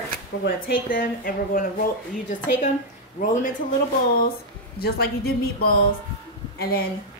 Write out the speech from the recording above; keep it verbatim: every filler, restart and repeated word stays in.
We're gonna take them and we're gonna roll. You just take them, roll them into little bowls, just like you do meatballs, and then